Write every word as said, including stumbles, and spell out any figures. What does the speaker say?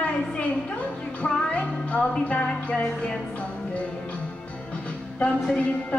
Saying, don't you cry, I'll be back again someday. Thumpity.